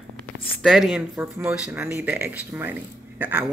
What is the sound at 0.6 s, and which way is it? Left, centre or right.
Speech, centre.